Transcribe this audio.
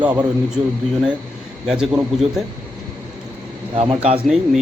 আবার নিচে দুজনে গেছে কোনো পুজোতে, আমার কাজ নেই।